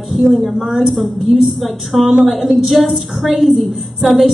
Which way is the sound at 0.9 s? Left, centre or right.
Centre.